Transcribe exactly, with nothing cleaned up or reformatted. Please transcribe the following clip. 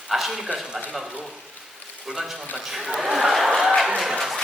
아쉬우니까 좀 마지막으로 골반춤 한번 추고 끝내도록 하겠습니다.